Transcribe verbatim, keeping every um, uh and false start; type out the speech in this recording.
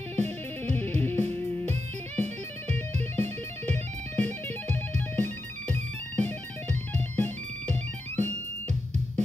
(no speech)